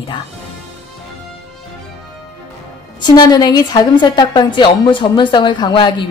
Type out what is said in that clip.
신한은행이 자금 세탁 방지 업무 전문성을 강화하기